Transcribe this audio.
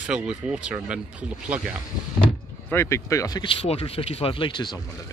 Fill with water and then pull the plug out. Very big boot. I think it's 455 litres on one of